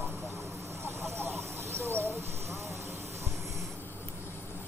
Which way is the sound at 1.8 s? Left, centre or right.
Right.